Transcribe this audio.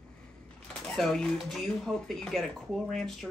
Yeah. So do you hope that you get a Cool Ranch